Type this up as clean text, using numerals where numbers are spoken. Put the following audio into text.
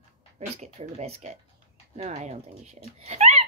Risk it for the biscuit. No, I don't think you should.